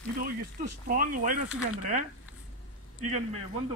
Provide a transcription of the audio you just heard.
ಇದು ಎಷ್ಟು strong virus ಇದೆ ಅಂದ್ರೆ, ಈಗ ನಿಮಗೆ ಒಂದು.